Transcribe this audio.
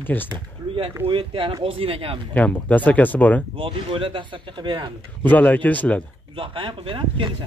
Kelishtirib. Puliga 17,5 ozgina kam bor. Kam bor. Dastavkasi bor, a? Vodiy bo'ylab dastlabki qilib beramiz. Uzoqlarga kelishiladi. Uzoqqa ham qilib beramiz, kelishamiz.